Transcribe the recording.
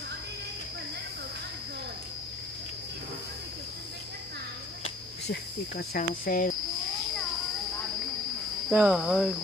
Đi có sang xe. Trời ơi.